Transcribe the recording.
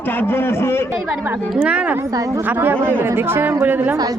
না না, আপনি বলে দেখছেন, আমি বলে দিলাম।